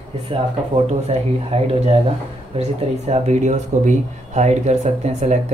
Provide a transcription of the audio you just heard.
इससे आपका फ़ोटो से ही हाइड हो जाएगा। और इसी तरीके से आप वीडियोस को भी हाइड कर सकते हैं सेलेक्ट।